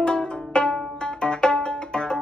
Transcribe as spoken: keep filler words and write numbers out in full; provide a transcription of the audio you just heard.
(no speech)